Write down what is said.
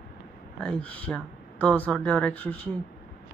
Ay siya. To sa order Sushi.